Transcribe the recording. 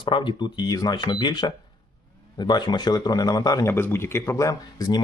Насправді тут її значно більше. Бачимо, що електронне навантаження без будь-яких проблем знімає.